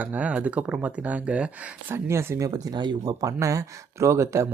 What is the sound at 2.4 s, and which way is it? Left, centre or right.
Speech, right.